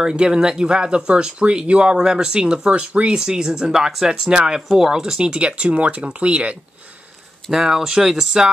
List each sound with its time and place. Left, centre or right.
0.0 s speech: centre
7.5 s speech: centre